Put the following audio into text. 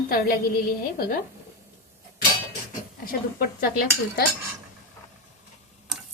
तळल्या गेलेली आहे बघा. अशा दुप्पट चकल्या फुलतात.